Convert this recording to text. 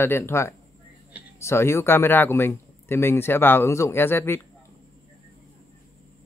Điện thoại sở hữu camera của mình thì mình sẽ vào ứng dụng EZVIZ.